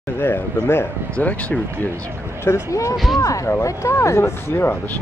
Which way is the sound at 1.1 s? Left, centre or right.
Centre.